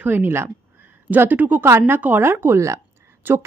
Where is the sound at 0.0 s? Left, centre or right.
Right.